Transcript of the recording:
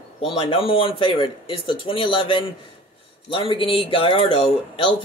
Well, my number one favorite is the 2011 Lamborghini Gallardo LP.